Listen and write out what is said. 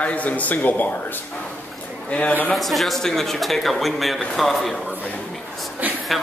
And single bars. And I'm not suggesting that you take a wingman to coffee hour by any means. Have